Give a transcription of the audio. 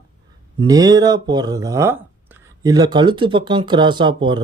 நேராக போடுறதா, இல்லை கழுத்து பக்கம் கிராஸாக போடுறதா?